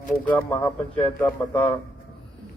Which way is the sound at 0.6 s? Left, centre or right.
Left.